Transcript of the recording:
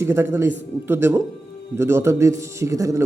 শিখে থাকে তাহলে উত্তর দেবো, যদি অতএব দিয়ে শিখে থাকে তাহলে।